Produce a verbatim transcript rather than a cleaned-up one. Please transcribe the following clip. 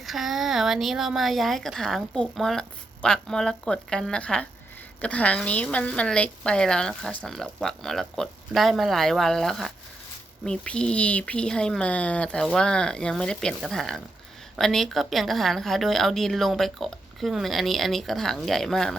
ค่ะ วันนี้เรามาย้ายกระถางปลูกมรกวักมรกตกันนะคะ กระถางนี้มันมันเล็กไปแล้วนะคะสำหรับกวักมรกตได้มาหลายวันแล้วค่ะ มีพี่พี่ให้มาแต่ว่ายังไม่ได้เปลี่ยนกระถาง วันนี้ก็เปลี่ยนกระถางนะคะ โดยเอาดินลงไปก่อนครึ่งหนึ่งอันนี้อันนี้กระถางใหญ่มากนะ